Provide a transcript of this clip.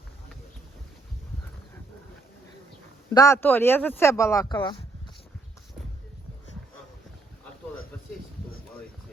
Да, Толь, я за це балакала. А Толя, посій тут маленький.